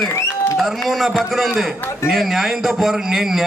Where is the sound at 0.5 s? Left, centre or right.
Centre.